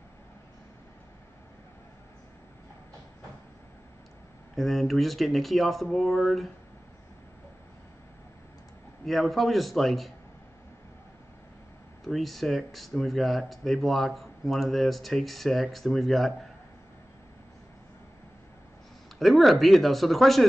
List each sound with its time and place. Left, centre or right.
4.6 s speech: centre
9.0 s speech: centre
12.1 s speech: centre
19.1 s speech: centre